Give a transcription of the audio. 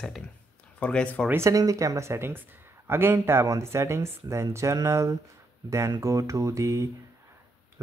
Setting. For resetting the camera settings, again tap on the settings, then general, then go to the